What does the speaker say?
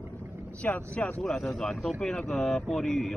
下出来的卵都被那个玻璃鱼。